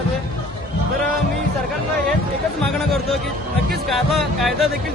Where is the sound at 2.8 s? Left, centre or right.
Centre.